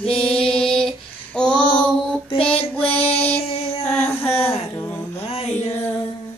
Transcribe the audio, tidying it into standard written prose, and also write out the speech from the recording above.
Ou Pegue Aharon Wairã.